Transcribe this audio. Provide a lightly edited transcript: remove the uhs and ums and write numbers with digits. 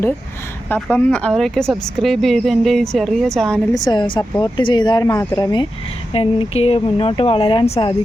അപ്പം അവരൊക്കെ സബ്സ്ക്രൈബ് ചെയ്ത് എന്റെ ഈ ചെറിയ ചാനൽ സപ്പോർട്ട് ചെയ്താൽ മാത്രമേ എനിക്ക് മുന്നോട്ട് വളരാൻ സാധിക്കൂ.